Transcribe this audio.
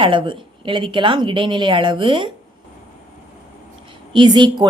அளவு எழுதிக்கலாம். இடைநிலை அளவு is equal.